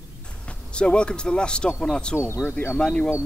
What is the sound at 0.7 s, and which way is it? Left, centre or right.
Speech, centre.